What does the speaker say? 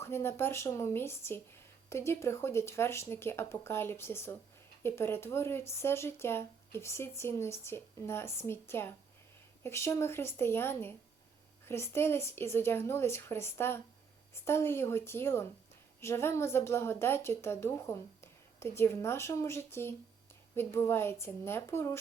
Не на першому місці, тоді приходять вершники апокаліпсису і перетворюють все життя і всі цінності на сміття. Якщо ми християни, хрестились і зодягнулись в Христа, стали Його тілом, живемо за благодаттю та духом, тоді в нашому житті відбувається непорушна.